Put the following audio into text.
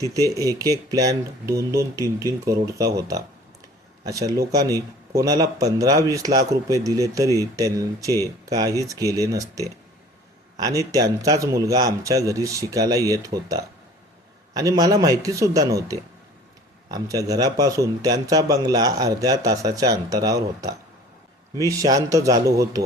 तिथे एक एक प्लॅन 2-2, 3-3 करोडचा होता. अशा लोकांनी कोणाला 15-20 लाख रुपये दिले तरी त्यांचे काहीच गेले नसते. आणि त्यांचाच मुलगा आमच्या घरी शिकायला येत होता आणि मला माहितीसुद्धा नव्हते. आमच्या घरापासून त्यांचा बंगला अर्ध्या तासाच्या अंतरावर होता. मी शांत झालो होतो.